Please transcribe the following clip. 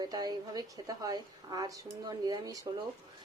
এটা এইভাবে খেতে হয়, আর সুন্দর নিরামিষ হলেও।